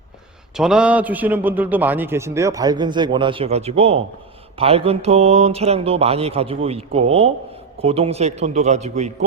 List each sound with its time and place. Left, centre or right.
0.5 s a man's voice: centre; by 9.1 s right